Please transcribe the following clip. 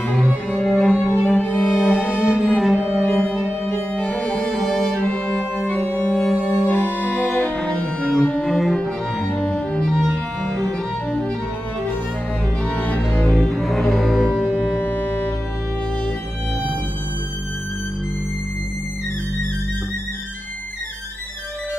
(no speech)